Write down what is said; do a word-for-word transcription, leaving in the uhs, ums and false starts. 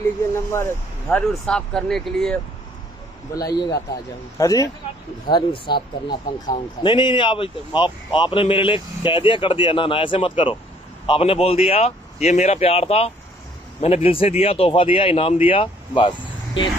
लीजिए नंबर, घर उर साफ करने के लिए बुलाइएगा तो आ जाऊँ। हाँ जी, घर उर साफ करना, पंखा उंखा। नहीं नहीं नहीं, आप, आप आपने मेरे लिए कह दिया कर दिया, ना ना ऐसे मत करो। आपने बोल दिया ये मेरा प्यार था, मैंने दिल से दिया, तोहफा दिया, इनाम दिया, बस।